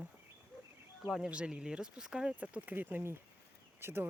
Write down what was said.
В плані вже лілії розпускаються. Тут квітне мій чудовий.